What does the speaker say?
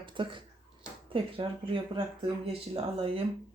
Yaptık. Tekrar buraya bıraktığım yeşili alayım.